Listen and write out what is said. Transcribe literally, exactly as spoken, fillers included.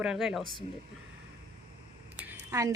ఓవరాల్గా ఇలా వస్తుంది. అండ్.